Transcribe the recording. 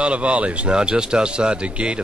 Mount of Olives now, just outside the gate.